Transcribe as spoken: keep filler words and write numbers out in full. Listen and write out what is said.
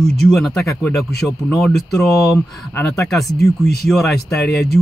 Juu, anataka kwenda kushop Nordstrom, anataka sijui kuishi hiyo lifestyle ya juu.